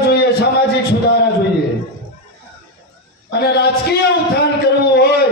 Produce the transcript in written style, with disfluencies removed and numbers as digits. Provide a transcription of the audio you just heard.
જોઈએ, સામાજિક સુધારા જોઈએ અને રાજકીય ઉત્થાન કરવું હોય.